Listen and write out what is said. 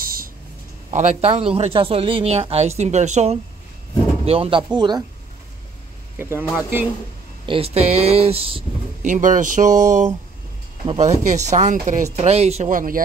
Adaptándole un rechazo de línea a este inversor de onda pura que tenemos aquí. Este es inversor, me parece que es Santres, Trace, bueno, ya.